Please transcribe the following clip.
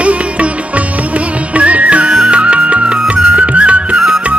(no speech)